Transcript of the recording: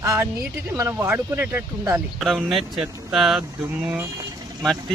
ఆ నీటిని మనం వాడుకునేటట్టు ఉండాలి. ఇక్కడ ఉన్న చెత్త, దుమ్ము, మట్టి.